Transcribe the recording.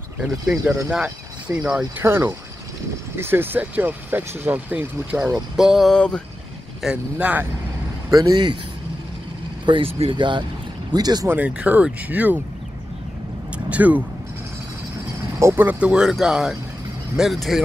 And the things that are not seen are eternal. He says, set your affections on things which are above and not beneath. Praise be to God. We just want to encourage you to open up the Word of God, meditate.